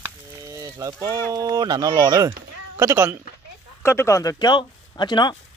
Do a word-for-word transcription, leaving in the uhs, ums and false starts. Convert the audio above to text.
Lỡ bố là nó lò nữa. Có tôi còn có tôi còn được kéo à chứ nó.